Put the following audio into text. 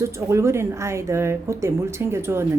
쪼글거리는 아이들 그때 물 챙겨 주었는데.